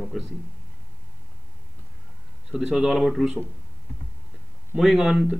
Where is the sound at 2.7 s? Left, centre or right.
Centre.